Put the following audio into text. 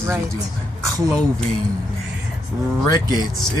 You do clothing, records.